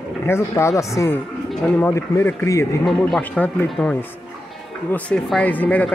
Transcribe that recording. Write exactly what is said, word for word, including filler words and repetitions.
Resultado assim, animal de primeira cria, desmamou bastante leitões. E você faz em média.